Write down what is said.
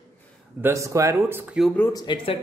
The square roots, cube roots, etc.